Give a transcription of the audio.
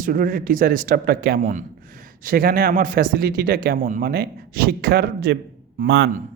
ইনস্টিটিউটের টিচার স্টাফটা কেমন, সেখানে আমার ফ্যাসিলিটিটা কেমন, মানে শিক্ষার যে মান।